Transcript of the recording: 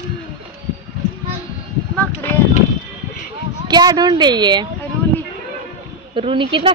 क्या ढूंढ रही है? रूनी। रूनी कितना।